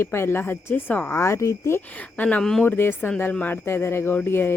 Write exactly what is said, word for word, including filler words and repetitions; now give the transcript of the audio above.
ದೀಪ ಎಲ್ಲ ಹಚ್ಚಿ. ಸೊ ಆ ರೀತಿ ನಮ್ಮೂರ ದೇವಸ್ಥಾನದಲ್ಲಿ ಮಾಡ್ತಾ ಇದ್ದಾರೆ ಗೌಡಿಗೆರೆ.